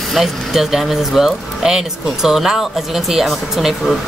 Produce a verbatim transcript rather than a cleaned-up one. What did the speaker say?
Nice, does damage as well, and it's cool. So now, as you can see, I'm a Kitsune fruit.